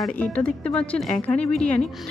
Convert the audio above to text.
আর এটা দেখতে পাচ্ছেন এক হাঁড়ি বিরিয়ানি।